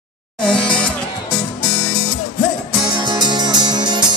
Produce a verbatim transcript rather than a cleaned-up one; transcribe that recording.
Hey!